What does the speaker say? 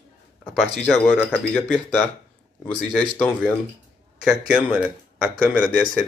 A partir de agora eu acabei de apertar e vocês já estão vendo que a câmera DSLR.